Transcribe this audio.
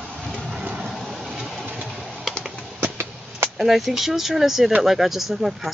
And I think she was trying to say that, like, I just left my